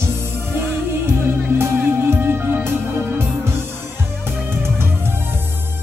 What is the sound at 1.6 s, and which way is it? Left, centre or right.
Music, right.